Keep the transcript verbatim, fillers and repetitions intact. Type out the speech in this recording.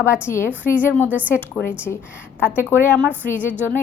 বাঁচিয়ে ফ্রিজের মধ্যে সেট করেছি, তাতে করে আমার ফ্রিজের জন্য।